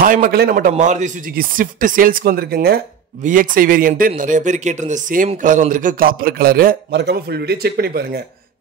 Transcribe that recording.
Hi மக்களே, நம்மகிட்ட Maruti Suzuki Swift சேல்ஸ்க்கு வந்திருக்குங்க. VXI variant. நிறைய பேர் கேட்டிருந்த சேம் கலர் வந்திருக்கு, காப்பர் கலரு. மறக்காம full video check பண்ணி பாருங்க.